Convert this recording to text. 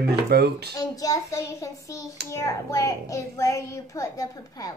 Boat. And just so you can see here where is where you put the propeller.